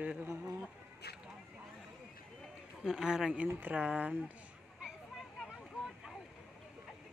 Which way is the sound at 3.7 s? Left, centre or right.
Centre.